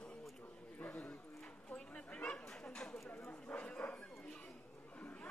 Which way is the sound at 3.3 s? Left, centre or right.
Left.